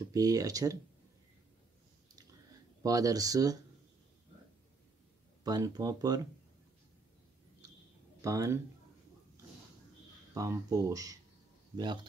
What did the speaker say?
پے اچھر، پادر سٕہہ، پن پونپر، پن، پمپوش۔ بیٛاکھ۔